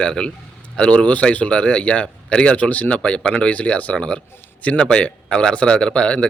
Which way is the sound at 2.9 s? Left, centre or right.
Left.